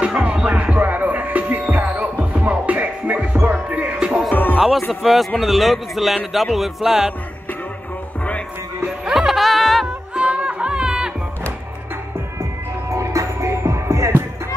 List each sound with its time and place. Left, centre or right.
0.0 s music: right
4.3 s music: left
4.6 s music: centre
5.0 s a man's voice: centre
9.0 s music: centre
10.1 s music: right
12.9 s music: right